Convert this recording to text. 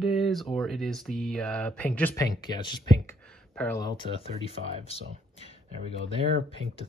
It is, or it is the pink, just pink. Yeah, it's just pink, parallel to 35. So there we go there, pink to